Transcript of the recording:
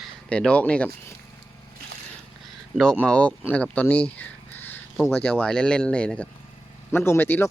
แต่ดอกนี่ครับ ดอกมาออกนะครับ ตอนนี้ ผมก็จะไหวเล่นๆเลยนะครับ มันคงไม่ติดหรอก